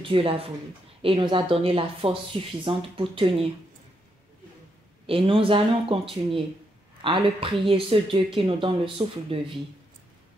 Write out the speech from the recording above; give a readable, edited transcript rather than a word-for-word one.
Dieu l'a voulu. Et il nous a donné la force suffisante pour tenir. Et nous allons continuer à le prier, ce Dieu qui nous donne le souffle de vie.